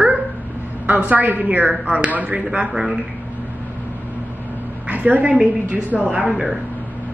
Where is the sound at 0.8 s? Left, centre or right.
Right.